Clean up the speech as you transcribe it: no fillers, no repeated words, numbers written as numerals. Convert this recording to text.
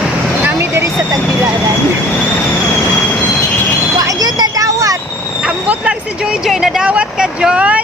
Kami diri sa Tagbilaran. Wa gyud nadawat. Ambot lang si Joy Joy, nadawat ka, Joy.